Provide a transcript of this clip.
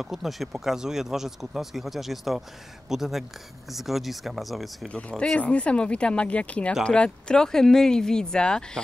Kutno się pokazuje, Dworzec Kutnowski, chociaż jest to budynek z Grodziska Mazowieckiego dworca. To jest niesamowita magia kina, która trochę myli widza.